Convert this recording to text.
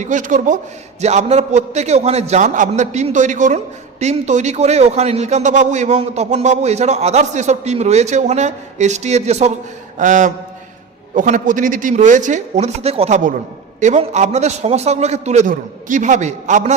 Request করব যে আপনারা প্রত্যেকে ওখানে যান, আপনার টিম তৈরি করুন। টিম তৈরি করে ওখানে নীলকান্তবাবু এবং তপনবাবু, এছাড়াও আদার্স যেসব টিম রয়েছে ওখানে, এসটি এর যেসব ওখানে প্রতিনিধি টিম রয়েছে, ওনাদের সাথে কথা বলুন এবং আপনাদের সমস্যাগুলোকে তুলে ধরুন। কিভাবে আপনার